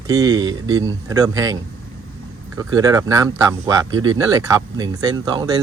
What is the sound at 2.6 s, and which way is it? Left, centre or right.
Speech, centre.